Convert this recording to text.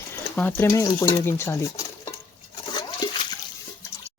మాత్రమే ఉపయోగించాలి.